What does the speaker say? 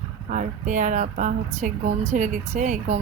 আর পেয়ারা আপা হচ্ছে গম ঝেড়ে দিচ্ছে। এই গম।